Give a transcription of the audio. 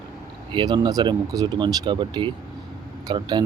ఏదున్నా సరే ముక్కుసూటి మనిషి కాబట్టి కరెక్ట్.